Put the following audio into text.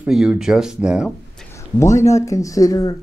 For you just now. Why not consider